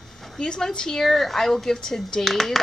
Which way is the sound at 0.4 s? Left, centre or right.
Centre.